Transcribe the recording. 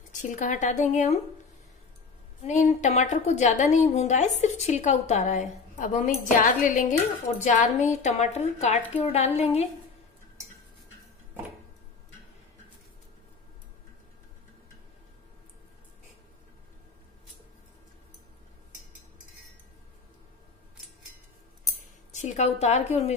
छिलका हटा देंगे हम। हमने इन टमाटर को ज़्यादा नहीं भूंदा है, सिर्फ छिलका उतारा है। अब हम एक जार ले लेंगे और जार में ये टमाटर काट के और डाल लेंगे। छिलका उतार के और।